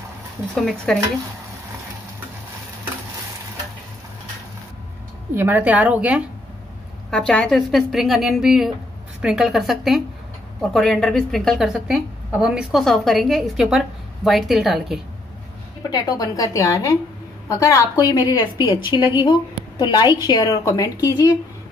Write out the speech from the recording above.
इसको मिक्स करेंगे। ये हमारा तैयार हो गया है। आप चाहें तो इसमें स्प्रिंग अनियन भी स्प्रिंकल कर सकते हैं और कोरिएंडर भी स्प्रिंकल कर सकते हैं। अब हम इसको सर्व करेंगे इसके ऊपर वाइट तिल डाल के। ये पोटैटो बनकर तैयार है। अगर आपको ये मेरी रेसिपी अच्छी लगी हो तो लाइक, शेयर और कमेंट कीजिए।